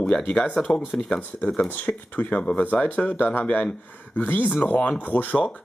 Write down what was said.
Oh ja, die Geister-Tokens finde ich ganz, ganz schick. Tue ich mir mal beiseite. Dann haben wir einen Riesenhorn-Kruschok.